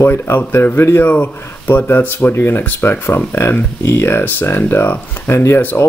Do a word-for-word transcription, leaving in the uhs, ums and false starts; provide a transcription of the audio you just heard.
Quite out there video, but that's what you're gonna expect from M E S. And uh, and yes, all.